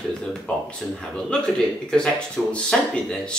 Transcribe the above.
To the box and have a look at it, because xTool sent me this.